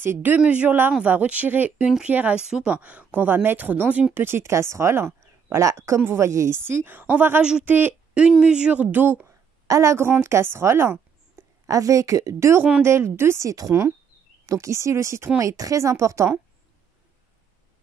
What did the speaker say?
Ces deux mesures-là, on va retirer une cuillère à soupe qu'on va mettre dans une petite casserole. Voilà, comme vous voyez ici. On va rajouter une mesure d'eau à la grande casserole avec deux rondelles de citron. Donc ici, le citron est très important.